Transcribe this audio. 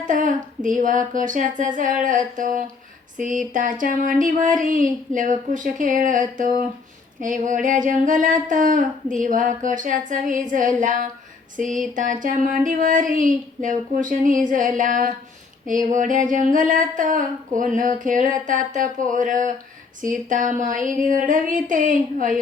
दिवा कशाचा जळतो, सीताच्या मांडीवरी लवकुश खेळतो. एवढ्या जंगलात दिवा कशाचा विझला, सीताच्या मांडीवरी लवकुश निजला. एवढ्या जंगलात कोण खेळतात पोर, सीतामाई घडविते.